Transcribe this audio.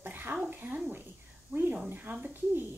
But how can we? We don't have the key.